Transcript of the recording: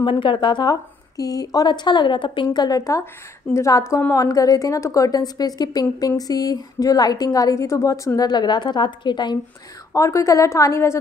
मन करता था कि, और अच्छा लग रहा था, पिंक कलर था। रात को हम ऑन कर रहे थे ना तो कर्टन्स पे इसकी पिंक पिंक सी जो लाइटिंग आ रही थी तो बहुत सुंदर लग रहा था रात के टाइम। और कोई कलर था नहीं वैसे।